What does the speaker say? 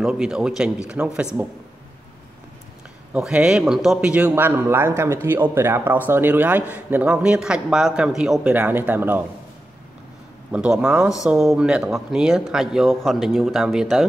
Download វីដេអូចេញពីក្នុង Facebook។ OK បន្ទាប់ពីយើងបានដំឡើងកម្មវិធី Opera Browser នេះរួចហើយអ្នកទាំងអស់គ្នាថាច់បើកកម្មវិធី Opera នេះតែម្ដង។បន្ទាប់មកសូមអ្នកទាំងអស់គ្នាថាច់យក continue តាមវាទៅ។